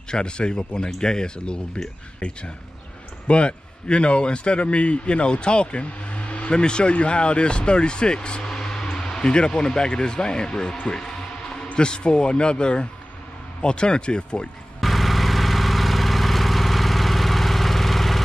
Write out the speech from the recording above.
Try to save up on that gas a little bit. But, you know, instead of me, you know, talking, let me show you how this 36 can get up on the back of this van real quick, just for another alternative for you.